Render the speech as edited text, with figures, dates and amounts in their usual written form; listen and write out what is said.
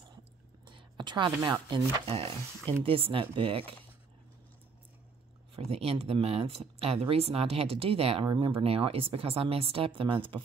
I tried them out in this notebook for the end of the month. The reason I had to do that, I remember now, is because I messed up the month before.